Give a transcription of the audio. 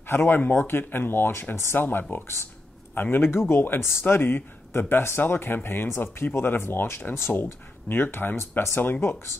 How do I market and launch and sell my books? I'm going to Google and study the bestseller campaigns of people that have launched and sold New York Times bestselling books.